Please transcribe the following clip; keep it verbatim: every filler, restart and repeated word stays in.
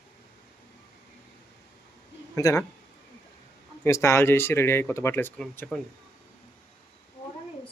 అంతేనా? మేము స్నానాలు చేసి రెడీ అయ్యి కొత్త బట్టలు వేసుకున్నాం. చెప్పండి.